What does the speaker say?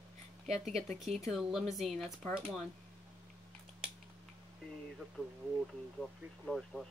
You have to get the key to the limousine. That's part one. He's at the warden's office. No, it's not.